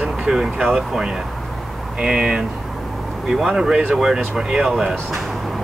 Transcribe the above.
Koo in California, and we want to raise awareness for ALS.